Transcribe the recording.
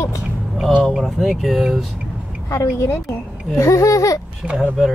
What I think is... How do we get in here? Yeah, should have had a better